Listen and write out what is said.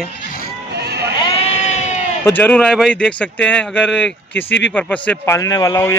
तो ज़रूर आए भाई, देख सकते हैं। अगर किसी भी पर्पज़ से पालने वाला हो।